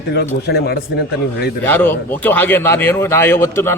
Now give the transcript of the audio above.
ಘೋಷಣೆ ಮಾಡಿಸ್ತೀನಿ ಅಂತ ನೀವು ಹೇಳಿದ್ರಿ. ಯಾರು ಮುಖ್ಯ ಹಾಗೆ ನಾನೇನು ನಾ ಯಾವತ್ತು ನಾನು.